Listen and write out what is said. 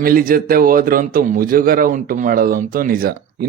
Family ಜೊತೆ ಹೋದ್ರಂತೂ ಮುಜುಗರ ಉಂಟು ಮಾಡೋದಂತೂ ನಿಜ.